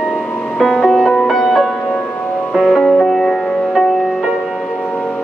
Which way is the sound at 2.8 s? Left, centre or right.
Centre.